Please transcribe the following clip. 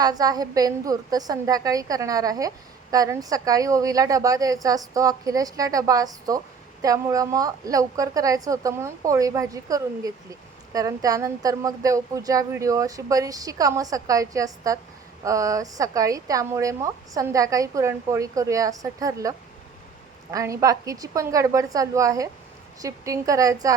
आज आहे बेंदूर, तर संध्याकाळी करणार आहे, कारण सकाळी ओवीला डबा द्यायचा असतो, अखिलेशला डबा असतो, त्यामुळं मग लवकर करायचं होतं म्हणून पोळी भाजी करून घेतली. कारण त्यानंतर मग देवपूजा, व्हिडिओ अशी बरीचशी कामं सकाळची असतात सकाळी, त्यामुळे मग संध्याकाळी पुरणपोळी करूया असं ठरलं. आणि बाकीची पण गडबड चालू आहे, शिफ्टिंग करायचं.